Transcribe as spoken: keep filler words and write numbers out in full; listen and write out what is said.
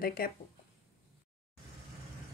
Daqui a pouco.